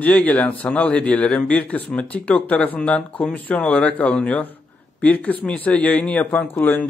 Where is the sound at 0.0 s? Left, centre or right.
Left.